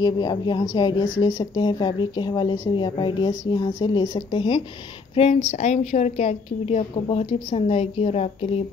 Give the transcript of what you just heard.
भी आप यहाँ से आइडियाज़ ले सकते हैं, फैब्रिक के हवाले से भी आप आइडियाज़ यहाँ से ले सकते हैं। Friends, I am sure कि आज की वीडियो आपको बहुत ही पसंद आएगी और आपके लिए।